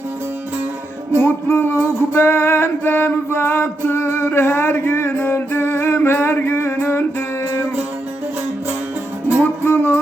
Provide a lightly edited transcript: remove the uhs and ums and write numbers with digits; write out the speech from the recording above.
Mutluluk benden uzaktır, her gün öldüm, her gün öldüm. Mutluluk.